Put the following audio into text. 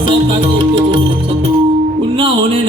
साहेब ठाकरे एकटेच होते, लक्षात घ्या. पुन्हा होणे.